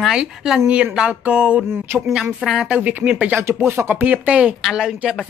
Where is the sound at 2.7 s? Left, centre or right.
Right.